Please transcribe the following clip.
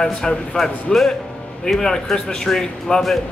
Highway 55 is lit. They even got a Christmas tree. Love it.